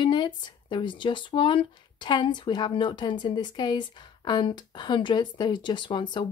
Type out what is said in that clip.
Units, there is just one. Tens, we have no tens in this case, and hundreds, there is just one. So